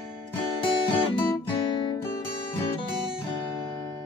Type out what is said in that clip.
(no speech)